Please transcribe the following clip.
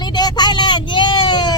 Holiday Thailand เย้.